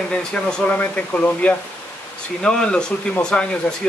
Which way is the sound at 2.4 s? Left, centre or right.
Centre.